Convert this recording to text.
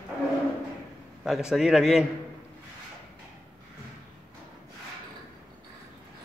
Para que saliera bien.